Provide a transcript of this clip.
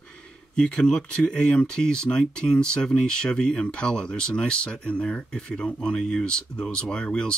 You can look to AMT's 1970 Chevy Impala. There's a nice set in there if you don't want to use those wire wheels.